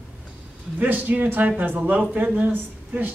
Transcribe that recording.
This genotype has a low fitness, this